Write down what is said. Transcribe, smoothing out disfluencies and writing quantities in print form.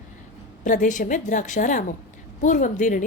ప్రదేశమే ద్రాక్షారామం. పూర్వం దీనిని